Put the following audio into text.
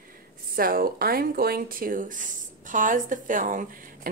So I'm going to pause the film and